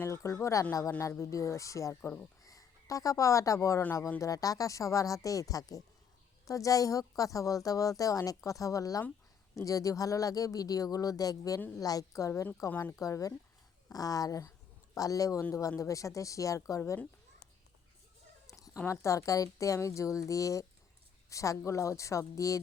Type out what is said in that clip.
খুলবো, রান্নাবান্নার video share করব। টাকা পাওয়াটা বড় না বন্ধুরা, টাকা সবার হাতেই থাকে। তো যাই হোক, কথা বলতে বলতে অনেক কথা বললাম। যদি ভালো লাগে ভিডিওগুলো দেখবেন, লাইক করবেন, কমেন্ট করবেন, আর পারলে বন্ধুবান্ধবের সাথে শেয়ার করবেন। আমার তরকারিতে আমি জল দিয়ে শাকগুলো সব দিয়ে।